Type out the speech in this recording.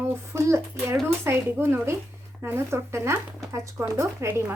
Full ಎರಡೂ ಸೈಡಿಗೂ ನೋಡಿ ನಾನು ತೊಟ್ಟನ್ನು ಹಚ್ಕೊಂಡು ರೆಡಿ.